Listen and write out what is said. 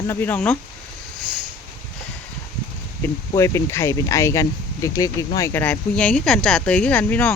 เนาะพี่น้องเนาะ เป็นป่วยเป็นไข้เป็นไอกัน เด็กเล็กเด็กน้อยก็ได้ ผู้ใหญ่คือกันจ้า เตยคือกันพี่น้อง